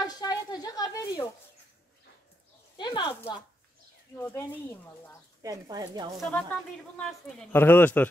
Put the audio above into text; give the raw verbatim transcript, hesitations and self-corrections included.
Aşağı yatacak haberi yok. Değil mi abla? Yo, ben iyiyim valla. Ben bayağı yavrum. Sabahtan beri bunlar söyleniyor. Arkadaşlar.